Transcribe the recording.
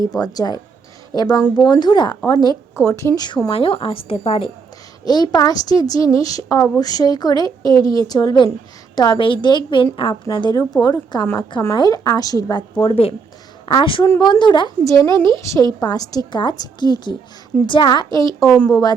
বিপর্যয় এবং বন্ধুরা, অনেক কঠিন সময়ও আসতে পারে। এই পাঁচটি জিনিস অবশ্যই করে এড়িয়ে চলবেন, তবেই দেখবেন আপনাদের উপর কামাখ্যা মায়ের আশীর্বাদ পড়বে। আসুন বন্ধুরা, জেনে নিই সেই পাঁচটি কাজ কি কি, যা এই অম্বুবাচী।